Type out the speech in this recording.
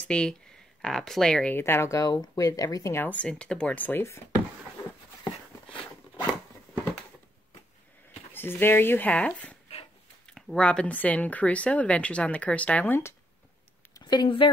The player aid that'll go with everything else into the board sleeve. So there you have Robinson Crusoe, Adventures on the Cursed Island, fitting very